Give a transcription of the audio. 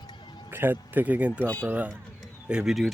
ক্ষেত থেকে কিন্তু আপনারা এই ভিডিও।